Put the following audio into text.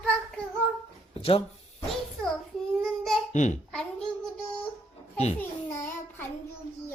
아빠 그거 그죠? 낄 수 없는데 응. 반죽도 할 수 있나요? 반죽이요.